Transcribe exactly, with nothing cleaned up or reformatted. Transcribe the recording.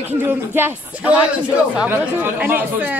You can do them, yes, and I can do it. So I'm gonna do it. And it's uh,